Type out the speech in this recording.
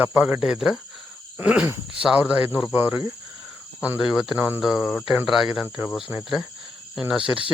ದಪ್ಪ ಗಡ್ಡೆ ಇದ್ದರೆ 1500 ರೂಪಾಯಿವರೆಗೆ ಒಂದು ಇವತ್ತಿನ ಒಂದು ಟೆಂಡರ್ ಆಗಿದೆ ಅಂತ ಹೇಳ್ಬೋದು ಸ್ನೇಹಿತರೆ. ಇನ್ನು ಶಿರಸಿ.